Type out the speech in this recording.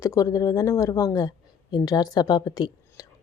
ஒரு தடவை தானே வருவாங்க என்றார் சபாபதி.